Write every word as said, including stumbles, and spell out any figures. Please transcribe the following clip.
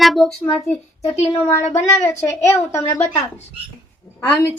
બોક્સમાંથી ચકલીનો માળો બનાવ્યો છે એ હું તમને બતાવીશ. આ.